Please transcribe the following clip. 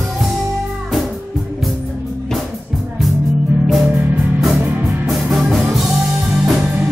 (no speech)